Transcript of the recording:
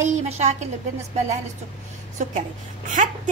اي مشاكل بالنسبة لأهل السكري. حتى.